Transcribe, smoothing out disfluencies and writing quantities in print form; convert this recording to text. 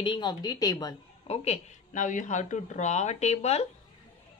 Heading of the table. Okay, now you have to draw a table.